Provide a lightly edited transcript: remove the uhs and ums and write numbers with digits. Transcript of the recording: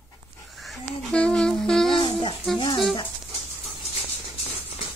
やだ、やだ。